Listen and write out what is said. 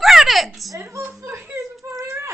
Credits! And well, 4 years before we were.